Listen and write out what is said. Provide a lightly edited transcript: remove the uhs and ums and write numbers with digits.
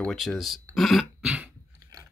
Which is.